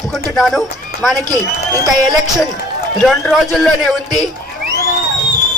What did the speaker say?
ఒప్పుకుంటున్నాను. మనకి ఇంకా ఎలక్షన్ 2 రోజుల్లోనే ఉంది.